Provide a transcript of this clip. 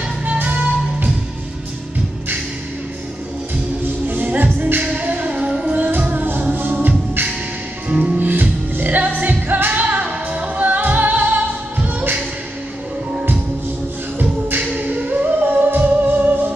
And it ups and goes. And it ups and goes. Ooh.